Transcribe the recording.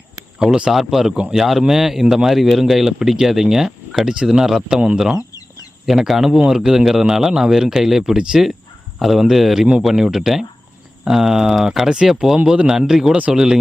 அவ்வளோ ஷார்ப்பாக இருக்கும். யாருமே இந்த மாதிரி வெறும் கையில் பிடிக்காதீங்க, கடிச்சதுன்னா ரத்தம் வந்துடும். எனக்கு அனுபவம் இருக்குதுங்கிறதுனால நான் வெறும் கையிலே பிடிச்சி அதை வந்து ரிமூவ் பண்ணி விட்டுட்டேன். கடைசியாக போகும்போது நன்றி கூட சொல்லலைங்க.